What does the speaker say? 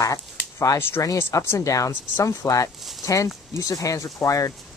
5. Strenuous ups and downs, some flat. 10. Use of hands required.